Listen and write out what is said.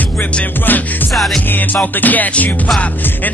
Rip and run, side of hand about the gat you pop. And